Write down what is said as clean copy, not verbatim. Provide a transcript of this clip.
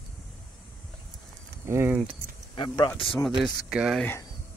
And I brought some of this guy.